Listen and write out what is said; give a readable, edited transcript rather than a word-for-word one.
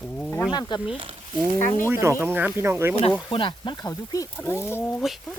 ทางนั้นก็มี อุ้ย ดอกงามๆ พี่น้องเอ้ย มึงดู พุ่นน่ะ มันเข้าอยู่พี้ โอ้ย